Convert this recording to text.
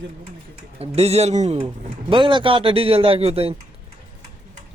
Diesel बघ ना, काटा डिझेल दाखवत.